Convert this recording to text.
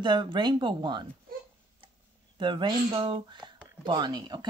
The rainbow one, the rainbow Bonnie, okay?